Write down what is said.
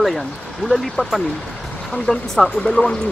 Palayan mula lipat tanim hanggang 1 o 2 linggo.